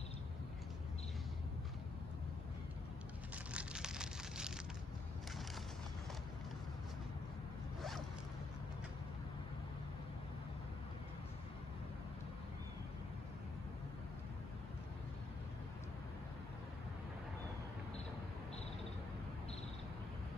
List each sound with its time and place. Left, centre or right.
3.5 s rain on surface: centre